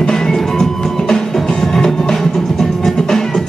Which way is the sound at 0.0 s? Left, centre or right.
Centre.